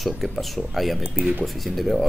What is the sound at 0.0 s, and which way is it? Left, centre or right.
Speech, centre.